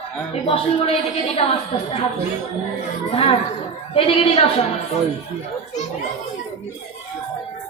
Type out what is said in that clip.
এই বসনগুলো এদিকে দিয়ে দাও আস্তে আস্তে হাত। হ্যাঁ, এদিকে দিয়ে দাও সব।